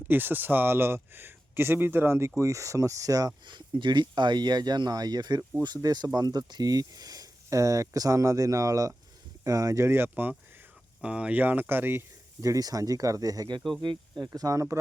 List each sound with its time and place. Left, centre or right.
0.1 s speech: right
9.8 s speech: right
11.0 s speech: centre; by 12.0 s right
12.4 s speech: right